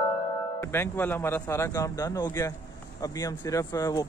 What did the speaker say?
Bank वाला हमारा सारा काम डन हो गया। अभी हम सिर्फ वो।